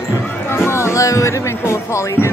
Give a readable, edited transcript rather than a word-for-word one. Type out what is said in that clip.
Oh, that would have been cool if Holly did.